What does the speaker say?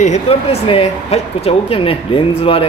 ヘッドランプですね。はい、こちら大きなね、レンズ割れ。